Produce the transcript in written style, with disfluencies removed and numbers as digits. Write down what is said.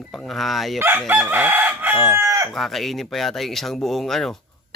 Panghayop na yan, oh. Oh, kung kakainin pa yata yung isang buong ano.